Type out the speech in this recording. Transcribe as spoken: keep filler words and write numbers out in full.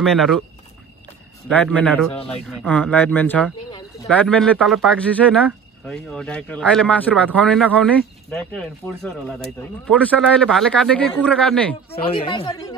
म्यानहरू लाइटम्यानहरू अँ लाइटम्यान छ। लाइटम्यानले तलब पाएपछि छैन। अहिले मासु भात खुवाउने नखुवाउने? प्रोड्युसरलाई अहिले भाले काट्ने कि कुखुरा काट्ने?